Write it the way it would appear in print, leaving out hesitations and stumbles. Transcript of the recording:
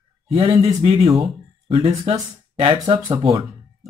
Here in this video, we'll discuss types of support.